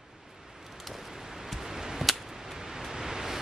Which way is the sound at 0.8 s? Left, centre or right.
Centre.